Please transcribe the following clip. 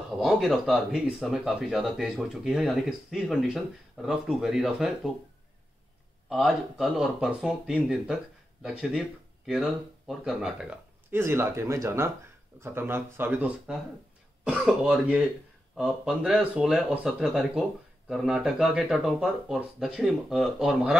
हवाओं की रफ्तार भी इस समय काफ़ी ज़्यादा तेज हो चुकी है, यानी कि sea condition rough to very rough है। तो आज, कल और परसों 3 दिन तक लक्षद्वीप, केरल और कर्नाटका इस इलाके में जाना खतरनाक साबित हो सकता है। और ये 15, 16 और 17 तारीख को कर्नाटका के तटों पर और दक्षिणी और महाराष्ट्र।